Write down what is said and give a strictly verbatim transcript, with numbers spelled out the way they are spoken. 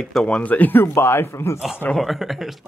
Like the ones that you buy from the store.